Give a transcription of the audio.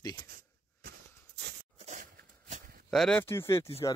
That F-250's got